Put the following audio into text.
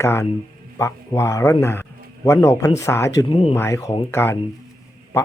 การปวารณา วันออกพรรษาจุดมุ่งหมายของการ ป